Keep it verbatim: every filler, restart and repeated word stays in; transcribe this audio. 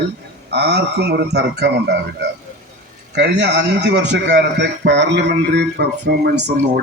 ആർക്കും ഒരു തർക്കമുണ്ടാവില്ല. കഴിഞ്ഞ അഞ്ച് വർഷക്കാലത്തെ പാർലമെന്ററി പെർഫോമൻസ് ഒന്ന്.